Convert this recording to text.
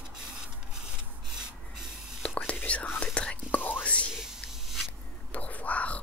Donc au début, c'est vraiment des traits grossiers pour voir.